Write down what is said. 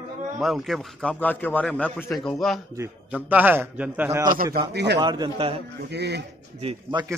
मैं उनके कामकाज के बारे में मैं कुछ नहीं कहूँगा। जी। जनता है, जनता सब जानती है, अपार जनता है, क्योंकि जी मैं।